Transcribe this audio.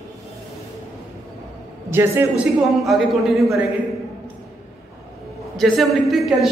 जैसे उसी को हम आगे कंटिन्यू करेंगे। जैसे हम लिखते हैं।